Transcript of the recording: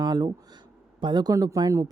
11.